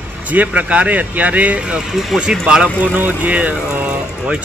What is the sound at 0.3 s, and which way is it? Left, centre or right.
Speech, right.